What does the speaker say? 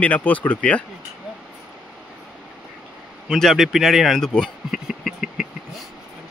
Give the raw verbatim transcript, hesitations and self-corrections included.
என்ன போஸ்ட் கொடுப்பியா? முடிஞ்சா அப்படியே பின்னாடியே நடந்து போ.